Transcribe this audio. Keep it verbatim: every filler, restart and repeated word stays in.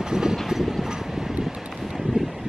(no speech)